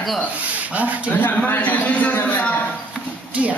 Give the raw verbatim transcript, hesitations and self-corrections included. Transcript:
个。啊，这样。这样。